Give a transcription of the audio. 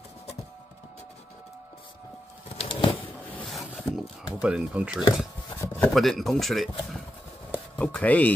I hope I didn't puncture it. I hope I didn't puncture it. Okay.